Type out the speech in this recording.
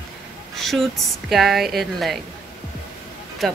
Shoots guy in leg.